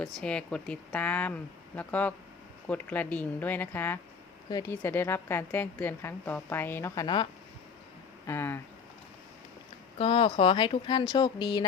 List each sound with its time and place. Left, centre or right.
0.0 s a woman's voice: centre
8.3 s a woman's voice: centre
10.0 s a woman's voice: left